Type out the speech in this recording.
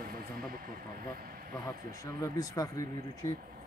Azərbaycanda bu torpaqda rahat yaşayaq və biz fəxr edirik ki,